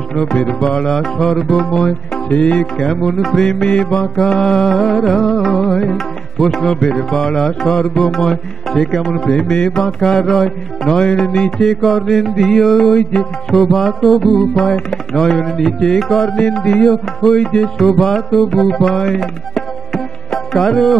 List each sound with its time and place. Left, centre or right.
0.1 s music: centre
2.2 s music: left
2.6 s music: centre
3.6 s mantra: centre
4.6 s music: centre
5.9 s tabla: centre
6.7 s music: centre
14.6 s music: centre
15.3 s music: centre
16.3 s mantra: left
16.8 s music: centre
17.7 s music: centre
19.1 s tabla: centre